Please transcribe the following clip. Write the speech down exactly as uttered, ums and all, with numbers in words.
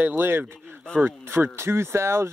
They lived for, for two thousand.